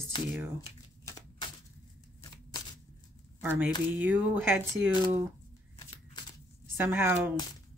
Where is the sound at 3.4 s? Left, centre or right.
Centre.